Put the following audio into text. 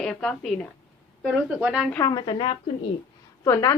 F94 เนี่ยเป็นรู้สึกว่าด้านข้างมันจะแนบขึ้นอีก ส่วนด้าน